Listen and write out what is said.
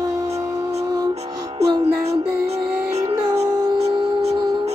Well, now they know.